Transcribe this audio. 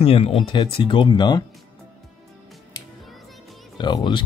Und Herzegowina. Jawohl, ich